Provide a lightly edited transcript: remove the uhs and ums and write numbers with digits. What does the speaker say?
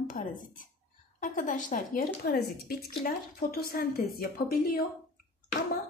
Parazit. Arkadaşlar yarı parazit bitkiler fotosentez yapabiliyor ama